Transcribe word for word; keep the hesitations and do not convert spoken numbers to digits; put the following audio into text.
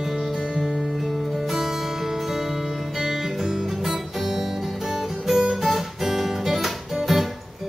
(no speech)